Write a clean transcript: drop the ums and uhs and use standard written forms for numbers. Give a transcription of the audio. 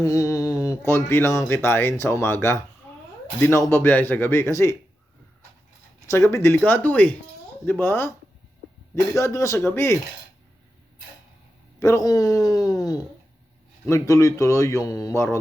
Konti lang ang kitain sa umaga. Hindi na ako babiyahe sa gabi kasi sa gabi delikado eh. 'Di ba? Delikado na sa gabi. Pero kung nagtuloy-tuloy yung war on